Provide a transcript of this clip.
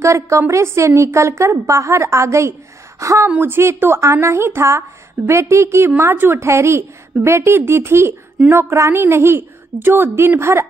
कर कमरे से निकलकर बाहर आ गई। हाँ, मुझे तो आना ही था। बेटी की माँ जो ठहरी, बेटी दी थी, नौकरानी नहीं जो दिन भर।